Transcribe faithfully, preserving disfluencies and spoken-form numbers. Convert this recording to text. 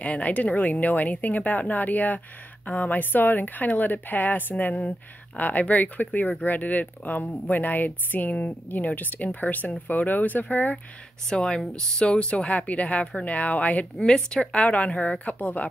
And I didn't really know anything about Nadia. Um, I saw it and kind of let it pass, and then uh, I very quickly regretted it um, when I had seen, you know, just in-person photos of her. So I'm so, so happy to have her now. I had missed her out on her a couple of